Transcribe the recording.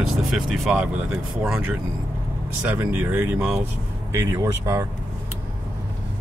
It's the 55 with I think 470 or 80 miles, 80 horsepower.